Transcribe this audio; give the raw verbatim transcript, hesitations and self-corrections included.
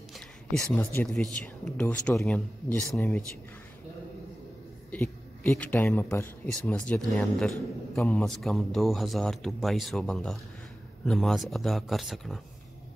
इस मस्जिद विच दो स्टोरियां, जिसने विच एक एक टाइम पर इस मस्जिद ने अंदर कम अज़ कम दो हज़ार तो बाई सौ बंदा नमाज अदा कर सकना।